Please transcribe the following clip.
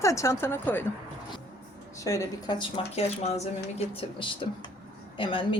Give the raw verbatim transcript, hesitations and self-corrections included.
Çantana koydum. Şöyle birkaç makyaj malzememi getirmiştim. Hemen.